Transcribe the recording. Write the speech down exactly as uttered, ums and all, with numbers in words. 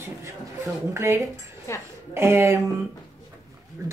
Dus ik moet veel omkleden. Ja. En